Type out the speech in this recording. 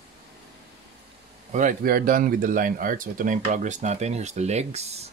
Alright, we are done with the line art. So ito na yung progress natin. Here's the legs.